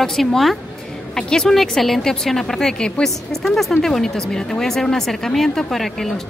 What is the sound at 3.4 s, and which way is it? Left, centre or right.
Female singing, centre.